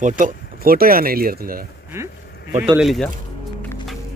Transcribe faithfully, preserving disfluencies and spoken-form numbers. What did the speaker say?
Photo photo यहाँ नहीं लिया तुम जरा, फोटो ले लीजिए।